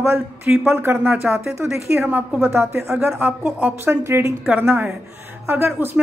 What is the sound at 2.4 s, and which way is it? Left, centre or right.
Speech, right.